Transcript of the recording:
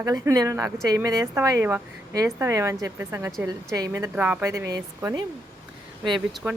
ఆగలేదు నేను. నాకు చెయ్యి మీద వేస్తావా ఏవా వేస్తావా ఏవా అని చెప్పేసి ఇంకా చెయ్యి మీద డ్రాప్ అయితే వేసుకొని వేపించుకొని.